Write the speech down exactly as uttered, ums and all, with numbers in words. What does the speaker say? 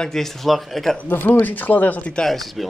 De eerste vlog. Ik, de vloer is iets gladder dan dat hij thuis is bij ons.